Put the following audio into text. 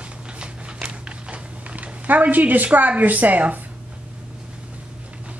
How would you describe yourself?